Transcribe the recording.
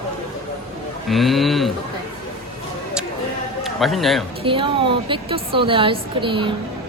어때? 맛있네. 귀여워. 뺏겼어, 내 아이스크림.